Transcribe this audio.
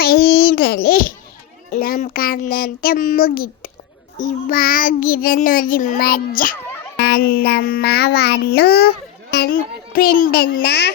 Finally ನಮ್ಮ ಕಾರಣಂತೆ ಮುಗೀತು. ಇವಾಗಿದೆ ನೋಡಿ ಮಜಾ. ನನ್ನ ಮಾವನ್ನು, ನನ್ನ ಫ್ರೆಂಡನ್ನ.